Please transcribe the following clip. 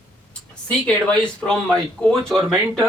Seek advice from my coach or mentor.